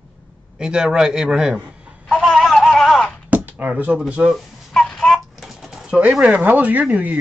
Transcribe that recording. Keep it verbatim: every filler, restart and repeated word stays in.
Ain't that right, Abraham? All right, let's open this up. So, Abraham, how was your New Year?